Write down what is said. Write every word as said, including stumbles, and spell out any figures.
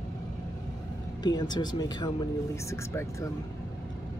The answers may come when you least expect them.